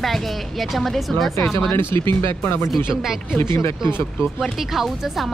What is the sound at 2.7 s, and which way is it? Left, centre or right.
Speech, centre.